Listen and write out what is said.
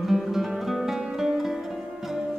(no speech)